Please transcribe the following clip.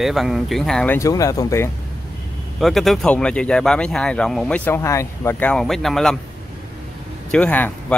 Để vận chuyển hàng lên xuống là thuận tiện. Với kích thước thùng là chiều dài 3,2 m, rộng 1,62 m và cao 1,55 m. Chứa hàng và.